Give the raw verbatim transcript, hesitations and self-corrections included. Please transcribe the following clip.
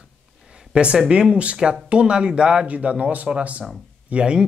Percebemos que a tonalidade da nossa oração e a